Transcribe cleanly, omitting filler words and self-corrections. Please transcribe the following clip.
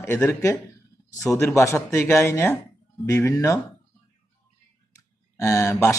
এদেরকে সৌদির বাসার থেকে আইনা বিভিন্ন বাসা।